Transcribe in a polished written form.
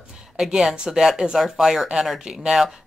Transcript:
Again, so that is our fire energy. Now,